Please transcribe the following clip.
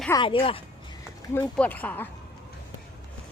ถ่ายดีกว่า มึงปวดขา